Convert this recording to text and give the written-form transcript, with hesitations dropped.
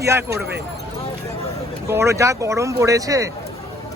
কি আর করবে, যা গরম পড়েছে।